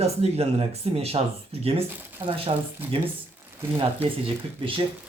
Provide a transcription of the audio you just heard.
Asıl ilgilendiren kısım yine şarj süpürgemiz. Hemen şarj süpürgemiz Greenheart GSC 45'i.